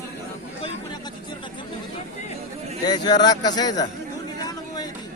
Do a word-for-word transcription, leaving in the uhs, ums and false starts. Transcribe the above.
त्याशिवाय राग कसा यायचा?